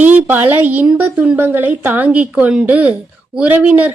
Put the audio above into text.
நீ பல இன்ப துன்பங்களை தாங்கிக் கொண்டு உறவினர்.